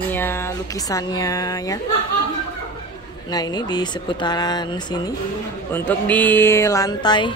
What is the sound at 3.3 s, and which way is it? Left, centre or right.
Speech, centre.